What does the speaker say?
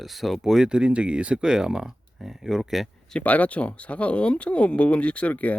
보여드린 적이 있을 거예요 아마. 요렇게 지금 빨갛죠. 사과 엄청 먹음직스럽게.